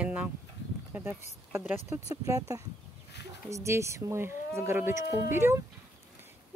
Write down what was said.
Когда подрастут цыплята, здесь мы загородочку уберем.